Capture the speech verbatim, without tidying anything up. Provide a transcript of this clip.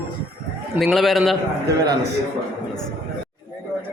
നിങ്ങളെ പേരെന്താ? എന്റെ പേര് അനസ്. അനസ്.